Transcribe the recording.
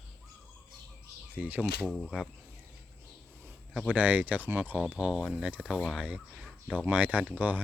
สีชมพูครับ ถ้าผู้ใดจะมาขอพรและจะถวายดอกไม้ท่านก็